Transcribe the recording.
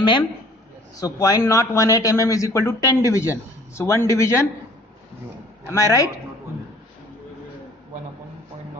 Mm. So 0.018 mm is equal to 10 division. So one division, am I right? 1 upon point.